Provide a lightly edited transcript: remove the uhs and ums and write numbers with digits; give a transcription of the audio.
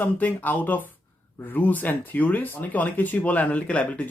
Something out of rules and theories. অনেকে অনেক কিছুই বলে অ্যানালিটিক্যাল অ্যাবিলিটির।